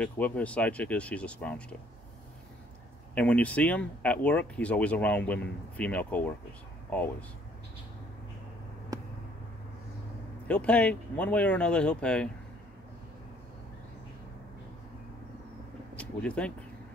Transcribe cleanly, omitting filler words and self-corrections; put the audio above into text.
Whoever his side chick is, she's a scrounge too. And when you see him at work, he's always around women, female coworkers. Always. He'll pay. One way or another, he'll pay. What do you think?